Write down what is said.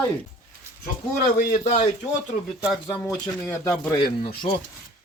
Що кури виїдають отруби так замочені добринно, що.